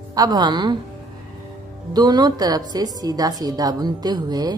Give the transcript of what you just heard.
अब हम दोनों तरफ से सीधा सीधा बुनते हुए।